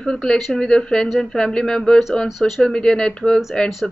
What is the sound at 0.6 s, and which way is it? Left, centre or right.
Speech, centre.